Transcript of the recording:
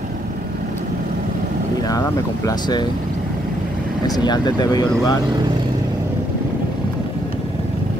Y nada, me complace enseñarte este bello lugar.